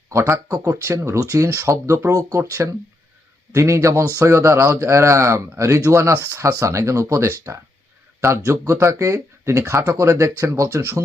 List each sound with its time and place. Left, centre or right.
0.1 s speech: right
0.4 s speech: right
3.5 s speech: right